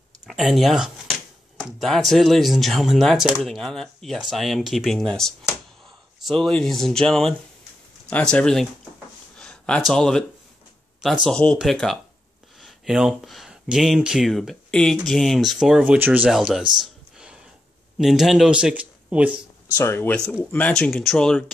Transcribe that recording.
And yeah, that's it, ladies and gentlemen. That's everything. Yes, I am keeping this. So, ladies and gentlemen, that's everything. That's all of it. That's the whole pickup. You know, GameCube, 8 games, 4 of which are Zeldas. Nintendo 6 with matching controller.